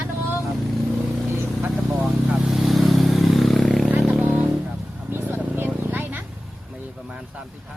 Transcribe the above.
รงค์ ครับที่พัทบองครับ ท่าตะบอง ครับ มีสวนทุเรียนกี่ไร่นะ มีประมาณ35